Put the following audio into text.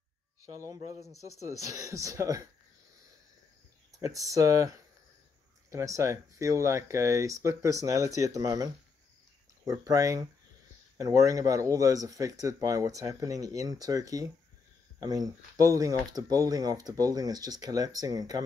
Shalom, brothers and sisters. So it's, can I say, feel like a split personality at the moment. We're praying and worrying about all those affected by what's happening in Turkey. I mean, building after building after building is just collapsing and coming.